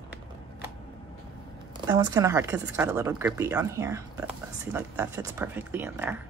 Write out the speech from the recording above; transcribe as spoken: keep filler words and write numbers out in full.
That one's kind of hard because it's got a little grippy on here, but let's see, like that fits perfectly in there.